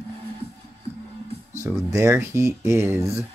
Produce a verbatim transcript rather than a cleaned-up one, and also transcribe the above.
So there he is.